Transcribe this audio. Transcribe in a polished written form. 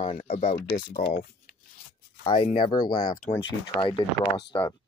About disc golf. I never laughed when she tried to draw stuff.